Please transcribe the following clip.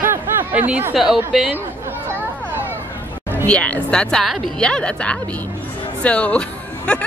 It needs to open. Yes, that's Abby. Yeah, that's Abby. So.